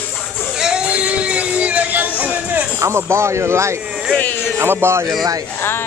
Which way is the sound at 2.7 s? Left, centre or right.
Right.